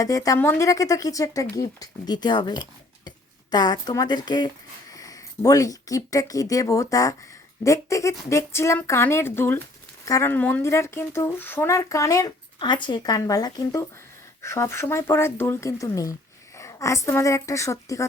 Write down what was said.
তা মন্দিরাকে তো কিছু একটা গিফট দিতে হবে। তা তোমাদেরকে বলি গিফটটা কি দেবো। তা দেখতে দেখছিলাম কানের দুল, কারণ মন্দিরার কিন্তু সোনার কানের আছে কানবালা, কিন্তু সব সময় পরার দুল কিন্তু নেই। আজ তোমাদের একটা সত্যি কথা।